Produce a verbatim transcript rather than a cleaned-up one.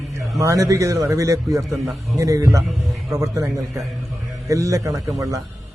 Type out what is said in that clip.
മാനവികതയുടെ നിറവിലേക്ക് ഉയർത്തുന്ന ഇങ്ങനെയുള്ള പ്രവർത്തനങ്ങൾക്ക് എല്ലാ കണക്കുമുള്ള.